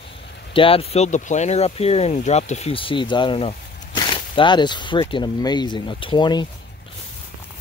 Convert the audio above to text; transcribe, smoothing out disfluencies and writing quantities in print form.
Dad filled the planter up here and dropped a few seeds. I don't know. That is freaking amazing. A 20.